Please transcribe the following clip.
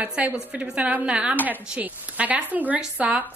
Table's 50% off now. I'm gonna have to check. I got some Grinch socks.